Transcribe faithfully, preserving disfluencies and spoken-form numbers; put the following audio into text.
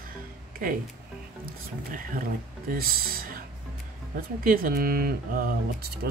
Okay, just the hair like this. Let's give an uh, what's it called?